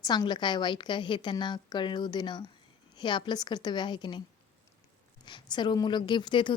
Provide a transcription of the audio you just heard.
चांगलं काय, वाईट काय हे त्यांना कळू देणं हे आपलंच कर्तव्य आहे की नाही? सर्व मुलं गिफ्ट देत.